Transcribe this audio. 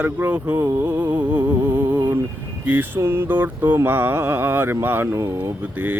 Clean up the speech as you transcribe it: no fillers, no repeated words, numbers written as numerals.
গ্রহণ, কি সুন্দর তোমার মানব।